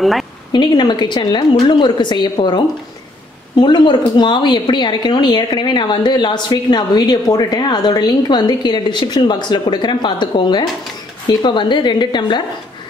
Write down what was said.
இன்றைக்கி நம்ம கிச்சனில் முள்ளு முறுக்கு செய்ய போகிறோம். முள்ளு முறுக்கு மாவு எப்படி அரைக்கணும்னு ஏற்கனவே நான் வந்து லாஸ்ட் வீக் நான் வீடியோ போட்டுட்டேன். அதோட லிங்க் வந்து கீழே டிஸ்கிரிப்ஷன் பாக்ஸில் கொடுக்குறேன், பார்த்துக்கோங்க. இப்போ வந்து 2 டம்ளர்